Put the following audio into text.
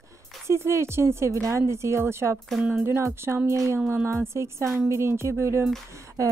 Sizler için sevilen dizi Yalı Çapkını'nın dün akşam yayınlanan 81. bölüm.